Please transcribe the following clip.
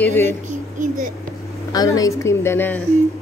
எது? இது அருண் ஐஸ்கிரீம் தானே?